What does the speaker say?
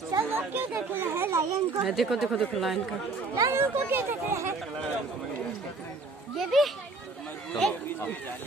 सब लोग क्यों देख रहे हैं लायन को? देखो देखो देखो लायन का। लायन को क्यों देख रहे हैं? ये भी।